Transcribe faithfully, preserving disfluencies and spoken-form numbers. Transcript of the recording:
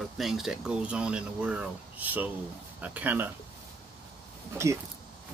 Things that goes on in the world, so I kind of get.